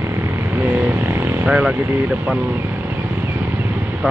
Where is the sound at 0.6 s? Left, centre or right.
Right.